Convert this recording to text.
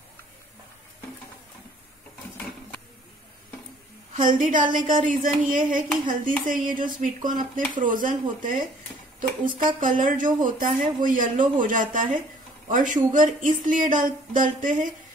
हल्दी डालने का रीज़न ये है कि हल्दी से ये जो स्वीट कॉर्न अपने फ्रोज़न होते हैं तो उसका कलर जो होता है वो येलो हो जाता है, और शुगर इसलिए डालते हैं।